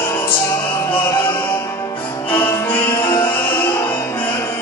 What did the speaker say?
Ocaqları, ah niyə, nə?